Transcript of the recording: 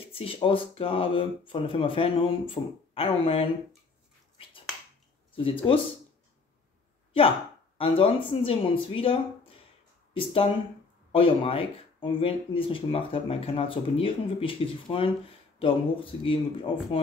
60 Ausgabe von der Firma Fanhome vom Iron Man. So sieht's aus. Ja, ansonsten sehen wir uns wieder. Bis dann, euer Mike. Und wenn ihr es nicht gemacht habt, meinen Kanal zu abonnieren, würde mich riesig freuen. Daumen hoch zu geben, würde mich auch freuen.